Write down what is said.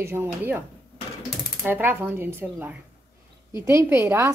Feijão ali, ó. Tá travando, gente, o celular. E temperar.